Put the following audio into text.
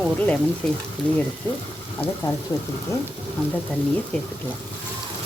ஒரு lemon size புளி எடுத்து அதை கரைச்சி வச்சுருக்கேன். அந்த தண்ணியை சேர்த்துக்கலாம்.